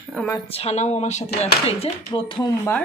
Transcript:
আমার ছানাও আমার সাথে যাচ্ছে। এই যে প্রথমবার।